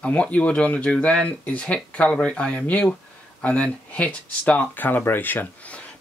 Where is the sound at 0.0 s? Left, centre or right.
Centre.